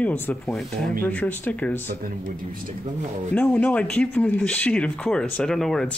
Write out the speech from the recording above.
What's the point? To have retro stickers. But then would you stick them? Or No, I'd keep them in the sheet, of course. I don't know where I'd